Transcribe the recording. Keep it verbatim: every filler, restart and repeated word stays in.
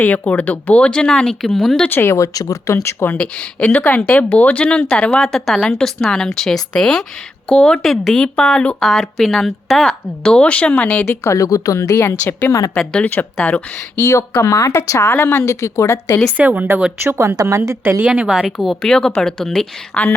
చేయకూడదు. భోజనానికి ముందు చేయవచ్చు, గుర్తుంచుకోండి. ఎందుకంటే భోజనం తర్వాత తలంటు స్నానం చేస్తే కోటి దీపాలు ఆర్పినంత దోషం అనేది కలుగుతుంది అని చెప్పి మన పెద్దలు చెప్తారు. ఈ యొక్క మాట చాలామందికి కూడా తెలిసే ఉండవచ్చు, కొంతమంది తెలియని వారికి ఉపయోగపడుతుంది అన్న.